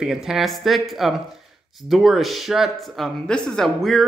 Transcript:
Fantastic. This door is shut. This is a